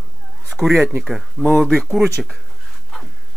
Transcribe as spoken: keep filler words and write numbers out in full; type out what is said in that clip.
С курятника молодых курочек.